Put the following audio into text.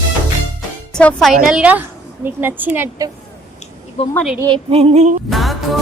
So ఫైనల్గా నీకు నచ్చినట్టు ఈ బొమ్మ రెడీ అయిపోయింది.